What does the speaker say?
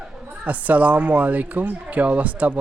আসসালামু আলাইকুম, কি অবস্থা?